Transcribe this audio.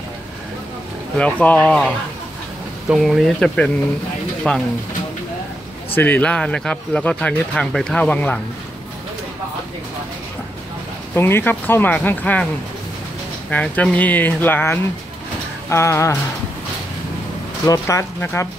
แล้วก็ ตรงนี้จะเป็นฝั่ง ศิริราชนะครับ แล้วก็ทางนี้ทางไปท่าวังหลัง ตรงนี้ครับเข้ามาข้างๆจะมีร้าน โลตัสนะครับ